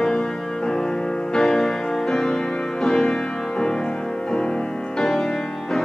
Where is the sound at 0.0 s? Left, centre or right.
Centre.